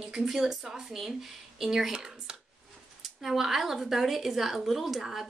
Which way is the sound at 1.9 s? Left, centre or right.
Centre.